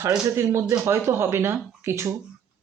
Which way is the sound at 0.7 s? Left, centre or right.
Right.